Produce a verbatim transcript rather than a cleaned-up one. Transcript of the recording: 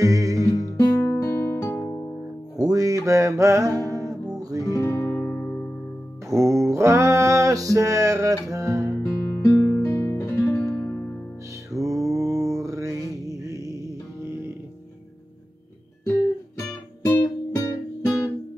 Oui, même à mourir pour un certain sourire.